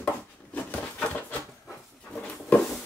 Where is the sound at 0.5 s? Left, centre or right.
Left.